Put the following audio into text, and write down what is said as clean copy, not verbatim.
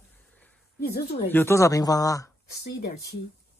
一直住在有多少平方啊？ 11.7。